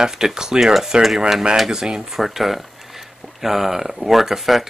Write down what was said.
Have to clear a 30 round magazine for it to work effectively.